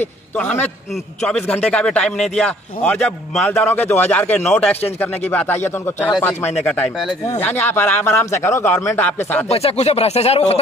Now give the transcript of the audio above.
तो हमें 24 घंटे का भी टाइम नहीं दिया। और जब मालदारों के 2000 के नोट एक्सचेंज करने की बात आई है तो उनको 4-5 महीने का टाइम। यानी आप आराम आराम से करो, गवर्नमेंट आपके साथ है। बचा कुछ भ्रष्टाचार वो।